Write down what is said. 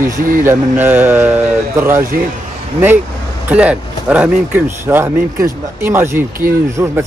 يجي لا من الدراجين، mais قلال. راه ما يمكنش، imagine كاينين جوج.